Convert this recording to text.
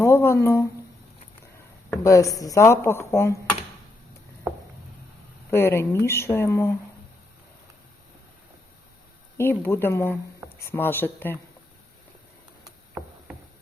Без запаху. Перемішуємо і будемо смажити.